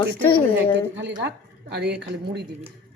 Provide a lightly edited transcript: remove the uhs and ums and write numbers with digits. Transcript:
নষ্টই হয়ে যাবে। খালি রাখ, আর এ খালি মুড়ি দিবি।